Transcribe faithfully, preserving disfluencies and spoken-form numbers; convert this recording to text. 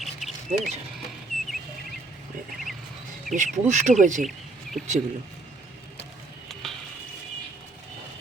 বুঝেছ? বেশ পুরুষ্ট হয়েছে উচ্ছেগুলো।